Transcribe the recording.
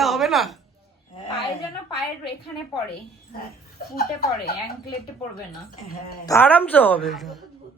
হবে না। পায়ে যেন পায়ের এখানে পড়ে, ফুটে পড়ে, অ্যাঙ্কলেটে পড়বে না। আরামসে হবে এটা।